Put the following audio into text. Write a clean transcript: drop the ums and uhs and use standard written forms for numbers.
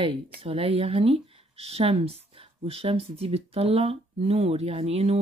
Soleil يعني شمس، والشمس دي بتطلع نور. يعني إيه نور؟